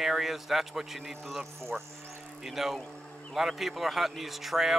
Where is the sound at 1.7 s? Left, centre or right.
Right.